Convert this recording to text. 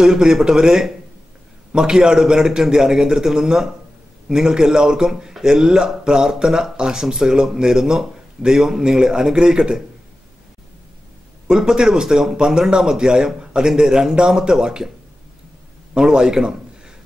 പ്രിയപ്പെട്ടവരെ, മക്കിയാട് ബെനഡിക്റ്റൈൻ ധ്യാന കേന്ദ്രത്തിൽ നിന്ന് നിങ്ങൾക്ക് എല്ലാവർക്കും എല്ലാ പ്രാർത്ഥന ആശംസകളും നേരുന്നു. ദൈവം നിങ്ങളെ അനുഗ്രഹിക്കട്ടെ. ഉൽപ്പത്തിയുടെ പുസ്തകം 12-ാം അധ്യായം അതിന്റെ 2-ാമത്തെ വാക്യം നമ്മൾ വായിക്കണം.